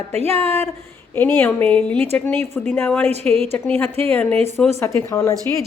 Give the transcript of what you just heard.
તૈયાર. એને અમે લીલી ચટણી ફુદીનાવાળી છે એ ચટણી સાથે અને સોસ સાથે ખાવાના છીએ.